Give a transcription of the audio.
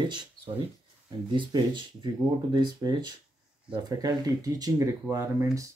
Sorry, and this page, if you go to this page, the faculty teaching requirements.